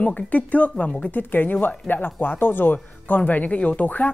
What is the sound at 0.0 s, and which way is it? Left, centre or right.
A woman's voice, left.